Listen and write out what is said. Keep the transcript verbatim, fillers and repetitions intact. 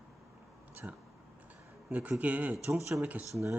자, 근데 그게 정수점의 개수는.